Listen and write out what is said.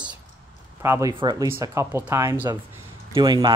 Probably for at least a couple times of doing my